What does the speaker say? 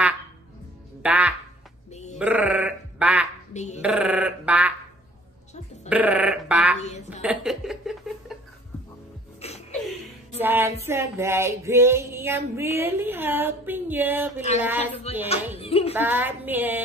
Ba, brr, ba, brr, ba, brr, ba. Santa baby, I'm really hoping you'll be lasting for me.